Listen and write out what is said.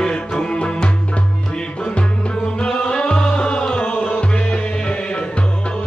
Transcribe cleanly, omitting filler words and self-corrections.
तुम भी गुनगुनाओगे।